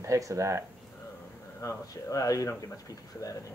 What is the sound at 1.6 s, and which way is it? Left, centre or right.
A woman's voice, left.